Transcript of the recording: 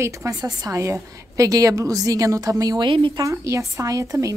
Feito com essa saia. Peguei a blusinha no tamanho M, tá? E a saia também.